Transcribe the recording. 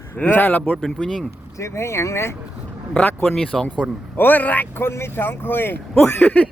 พี่ชายรับบทเป็นผู้หญิง ชื่อเพลงหยังนะ รักควรมีสองคน โอ้ยรักคนมีสองคน อุ๊ย